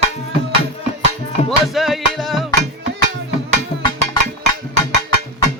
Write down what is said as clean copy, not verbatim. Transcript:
ஓசையில.